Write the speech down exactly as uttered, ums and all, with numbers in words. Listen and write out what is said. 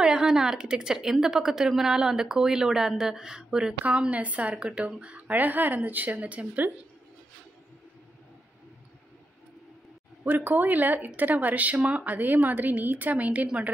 அழகான ஆர்கிடெக்சர். எந்த பக்கம் திரும்பினாலும் அந்த கோயிலோட அந்த ஒரு காம்னஸ்ஸாக இருக்கட்டும், அழகாக இருந்துச்சு அந்த டெம்பிள். ஒரு கோயிலை இத்தனை வருஷமாக அதே மாதிரி நீட்டாக மெயின்டைன் பண்ணுறது.